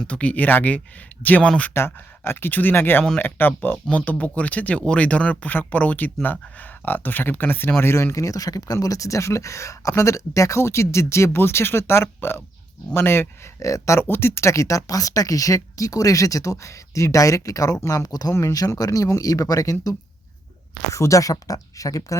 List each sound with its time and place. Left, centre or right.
0.1 s speech: centre
1.7 s speech: left
13.6 s speech: left
14.0 s speech: left
18.9 s speech: left
20.9 s speech: left